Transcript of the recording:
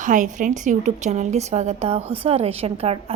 Hi friends, YouTube ಚಾನಲ್ಗೆ ಸ್ವಾಗತ. ಹೊಸ ರೇಷನ್ ಕಾರ್ಡ್.